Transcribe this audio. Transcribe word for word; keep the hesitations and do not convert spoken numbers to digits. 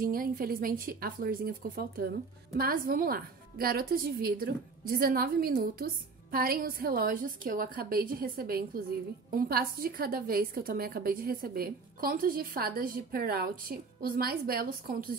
Infelizmente, a florzinha ficou faltando. Mas vamos lá. Garotas de Vidro, dezenove minutos. Parem os Relógios, que eu acabei de receber, inclusive. Um Passo de Cada Vez, que eu também acabei de receber. Contos de Fadas, de Perrault. Os Mais Belos Contos.